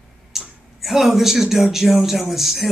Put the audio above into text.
Hello, this is Doug Jones. I'm with